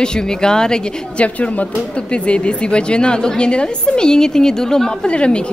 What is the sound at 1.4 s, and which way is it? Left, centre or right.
Speech, left.